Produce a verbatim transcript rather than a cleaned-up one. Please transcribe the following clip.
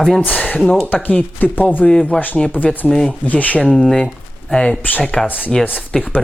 A więc no, taki typowy właśnie, powiedzmy, jesienny e, przekaz jest w tych.